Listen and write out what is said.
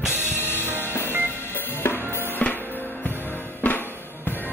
(no speech)